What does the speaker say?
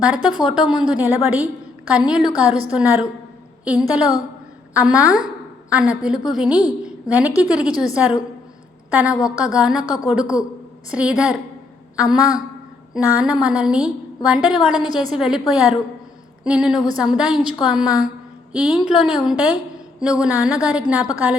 భర్త ఫోటో ముందు నిలబడి కన్నీళ్లు కారుస్తున్నారు. ఇంతలో అమ్మా అన్న పిలుపు విని వెనక్కి తిరిగి చూశారు. తన ఒక్కగానొక్క కొడుకు శ్రీధర్. అమ్మా, నాన్న మనల్ని ఒంటరి వాళ్ళని చేసి వెళ్ళిపోయారు. నిన్ను నువ్వు సముదాయించుకో అమ్మా. ఈ ఇంట్లోనే ఉంటే నువ్వు నాన్నగారి జ్ఞాపకాలు.